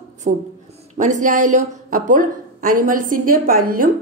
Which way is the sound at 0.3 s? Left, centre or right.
Right.